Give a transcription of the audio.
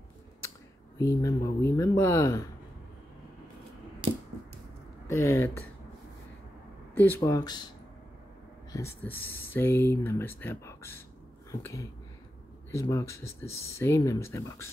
Remember that this box has the same number as that box. Okay, this box has the same number as that box.